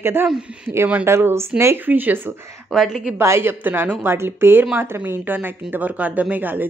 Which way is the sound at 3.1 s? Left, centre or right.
Right.